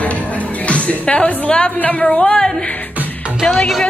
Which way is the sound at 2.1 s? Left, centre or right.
Centre.